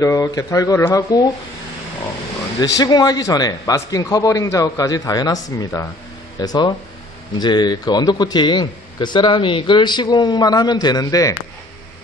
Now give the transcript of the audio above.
이렇게 탈거를 하고 이제 시공하기 전에 마스킹 커버링 작업까지 다 해놨습니다. 그래서 이제 그 언더코팅 그 세라믹을 시공만 하면 되는데.